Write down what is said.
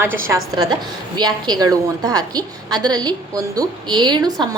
ಸಮಾಜಶಾಸ್ತ್ರದ ವ್ಯಾಖ್ಯೆಗಳು ಅಂತ ಹಾಕಿ, ಅದರಲ್ಲಿ ಒಂದು 7.